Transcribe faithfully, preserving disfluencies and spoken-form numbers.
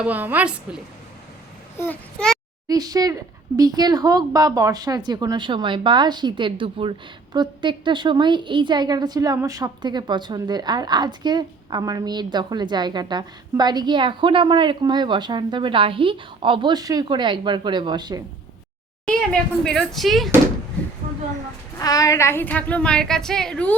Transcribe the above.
যাবো আমার স্কুলে। গ্রীষ্মের বিকেল হোক বা বর্ষার যে কোনো সময় বা শীতের দুপুর, প্রত্যেকটা সময় এই জায়গাটা ছিল আমার সব থেকে পছন্দের। আর আজকে আমার মেয়ের দখলে জায়গাটা, বাড়ি গিয়ে এখন আমার এরকমভাবে বসা হয় না, তবে রাহি অবশ্যই করে একবার করে বসে। এই আমি এখন বেরোচ্ছি, আর রাহি থাকলো মায়ের কাছে। রু।